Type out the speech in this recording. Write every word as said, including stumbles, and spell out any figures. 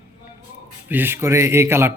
বিশেষ করে এই কালার।